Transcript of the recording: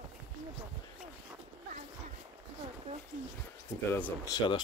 I teraz zobacz, siadasz.